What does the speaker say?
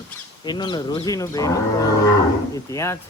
એનું ને રૂહીનું બેનું, તો એ ત્યાં છે.